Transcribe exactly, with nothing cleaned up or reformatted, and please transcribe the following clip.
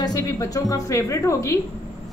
वैसे भी बच्चों का फेवरेट होगी।